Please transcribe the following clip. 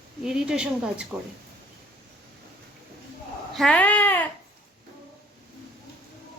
Irritation কাজ করে। হ্যাঁ।